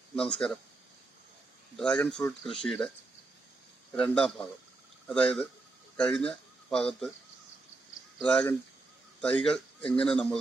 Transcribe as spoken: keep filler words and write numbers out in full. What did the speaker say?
നമസ്കാരം. Dragon fruit കൃഷിയുടെ രണ്ടാം ഭാഗം, അതായത് കഴിഞ്ഞ ഭാഗത്ത് ഡ്രാഗൺ തൈകൾ എങ്ങനെ നമ്മൾ